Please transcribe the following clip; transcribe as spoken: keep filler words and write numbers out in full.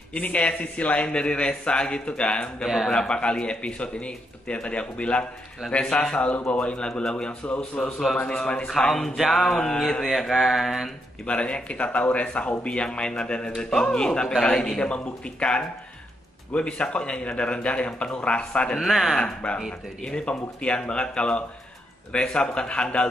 Ini kayak sisi lain dari Ressa gitu kan. Udah Ya. beberapa kali episode ini seperti yang tadi aku bilang, Lagunya. Ressa selalu bawain lagu-lagu yang slow, slow, slow, manis, manis, calm down gitu ya kan. Ibaratnya kita tahu Ressa hobi yang main nada-nada tinggi, tapi Oh, bukan lagi. kali ini dia membuktikan gue bisa kok nyanyi nada rendah yang penuh rasa dan Nah, enak banget. Itu dia. Ini pembuktian banget kalau Ressa bukan handal.